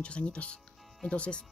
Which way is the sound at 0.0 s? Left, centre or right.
Left.